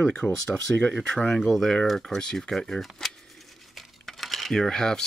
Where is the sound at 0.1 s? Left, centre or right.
Left; by 3.2 s centre.